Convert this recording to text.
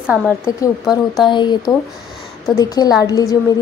सामर्थ्य के ऊपर होता है ये तो। देखिए लाडली जो मेरी।